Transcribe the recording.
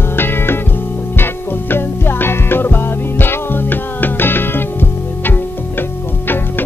Nuestras conciencias por Babilonia, juventud de complejos.